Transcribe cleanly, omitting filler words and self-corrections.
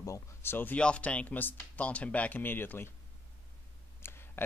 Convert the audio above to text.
So the off tank must taunt him back immediately.